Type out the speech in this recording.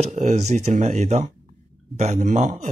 زيت المائدة بعد ما.